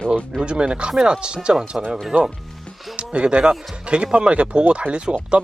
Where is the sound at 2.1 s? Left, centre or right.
Right.